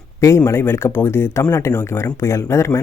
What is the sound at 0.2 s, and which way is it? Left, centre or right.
Speech, left.